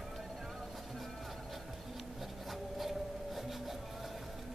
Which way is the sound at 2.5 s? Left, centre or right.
Centre.